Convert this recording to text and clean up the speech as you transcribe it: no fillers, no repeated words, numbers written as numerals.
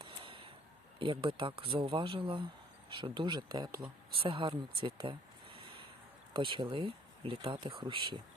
Якби так зауважила, що дуже тепло, все гарно цвіте. Почали літати хрущі.